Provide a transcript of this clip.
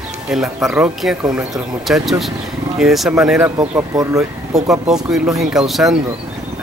En las parroquias con nuestros muchachos y de esa manera poco a poco irlos encauzando.